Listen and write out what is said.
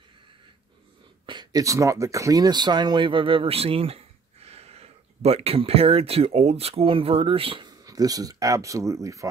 It's not the cleanest sine wave I've ever seen, but compared to old school inverters, this is absolutely fine.